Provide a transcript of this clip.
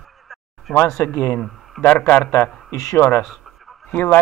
Once again. Dar kartą, еще раз. He.